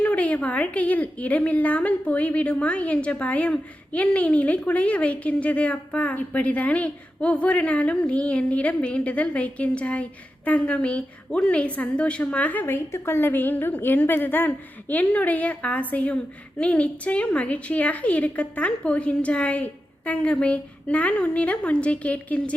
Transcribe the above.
என்னுடைய வாழ்க்கையில் இடமில்லாமல் போய்விடுமா என்ற பயம் என்னை நிலை குலைய வைக்கின்றது அப்பா. இப்படிதானே ஒவ்வொரு நாளும் நீ என்னிடம் வேண்டுதல் வைக்கின்றாய். தங்கமே, உன்னை சந்தோஷமாக வைத்து கொள்ள வேண்டும் என்பதுதான் என்னுடைய ஆசையும். நீ நிச்சயம் மகிழ்ச்சியாக இருக்கத்தான் போகின்றாய். தங்கமே, நான் உன்னிடம் ஒன்றை கேட்கின்றேன்.